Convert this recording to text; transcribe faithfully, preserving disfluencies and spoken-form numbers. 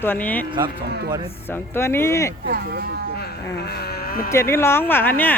ตัวนี้ ครับสองตัวนี้ สองตัวนี้ อ่ามันเจ็ดนี่ร้องว่ะคะเนี่ย